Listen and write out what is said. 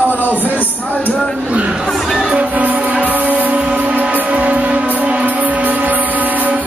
Noch festhalten.